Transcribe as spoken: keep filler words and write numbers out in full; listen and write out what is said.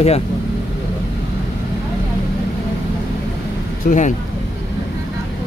Here. Two hand.